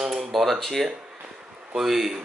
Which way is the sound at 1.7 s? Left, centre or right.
Centre.